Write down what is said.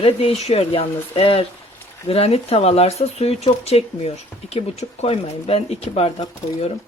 Değişiyor yalnız. Eğer granit tavalarsa suyu çok çekmiyor. 2,5 koymayın. Ben 2 bardak koyuyorum.